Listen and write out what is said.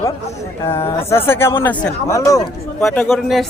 চাচা কেমন আছেন? ভালো। কয়টা গরু নিয়ে?